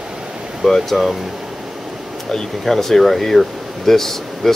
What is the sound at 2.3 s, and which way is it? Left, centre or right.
Speech, left.